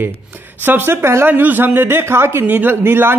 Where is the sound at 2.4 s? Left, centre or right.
Right.